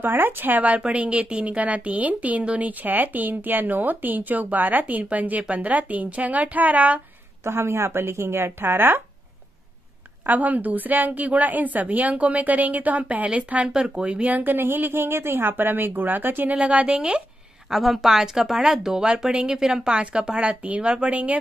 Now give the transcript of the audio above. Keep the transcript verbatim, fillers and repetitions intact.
पहाड़ा छह बार पढ़ेंगे। तीन का ना तीन, तीन दूनी छह, तीन तिया नौ, तीन चौक बारह, तीन पंजे पंद्रह, तीन छह अठारह। तो हम यहाँ पर लिखेंगे अठारह। अब हम दूसरे अंक की गुणा इन सभी अंकों में करेंगे, तो हम पहले स्थान पर कोई भी अंक नहीं लिखेंगे, तो यहाँ पर हम एक गुणा का चिन्ह लगा देंगे। अब हम पांच का पहाड़ा दो बार पढ़ेंगे, फिर हम पांच का पहाड़ा तीन बार पढ़ेंगे।